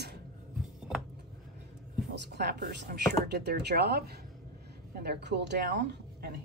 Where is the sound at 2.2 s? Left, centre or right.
Right.